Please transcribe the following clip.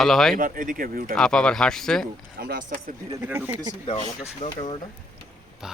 ভালো হয়। এবার এদিকে ভিউটা। আপা আবার হাসছে। আমরা আস্তে আস্তে ধীরে ধীরে ঢুকতেছি। দাও আমার কাছে, দাও ক্যামেরাটা।